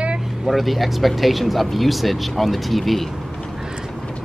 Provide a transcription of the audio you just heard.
What are the expectations of usage on the TV?